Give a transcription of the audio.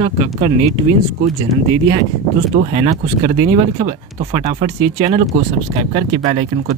कक्कड़ ने ट्विंस को जन्म दे दिया है। दोस्तों है ना खुश कर देने वाली खबर, तो फटाफट से चैनल को सब्सक्राइब करके बेल आइकन को।